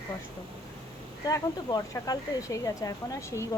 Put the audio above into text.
কষ্ট। তো এখন তো বর্ষাকাল তো এসেই গেছে, এখন আর সেই।